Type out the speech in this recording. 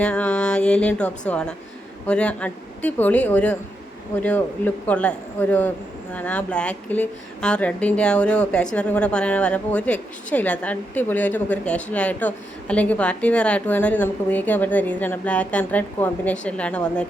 Alien ടോപ്സുമാണ്. ഒരു അടിപൊളി ഒരു ലുക്കുള്ള ഒരു ആ ബ്ലാക്കിൽ ആ റെഡിന്റെ ആ ഒരു പാച്ച് വർക്കും കൂടെ പറയാൻ വരുമ്പോൾ ഒരു രക്ഷയില്ലാത്ത അടിപൊളിയായിട്ട് നമുക്കൊരു കാഷ്വലായിട്ടോ അല്ലെങ്കിൽ പാർട്ടി വെയർ ആയിട്ടോ വേണമെങ്കിലും നമുക്ക് ഉപയോഗിക്കാൻ പറ്റുന്ന രീതിയിലാണ്. Black and red കോമ്പിനേഷനിലാണ് വന്നേക്കുന്നത്.